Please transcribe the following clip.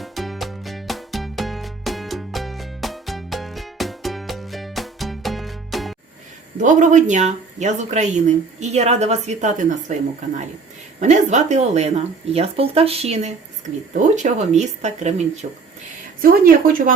Доброго дня! Я з України і я рада вас вітати на своєму каналі. Мене звати Олена, я з Полтавщини, з квітучого міста Кременчук. Сьогодні я хочу вам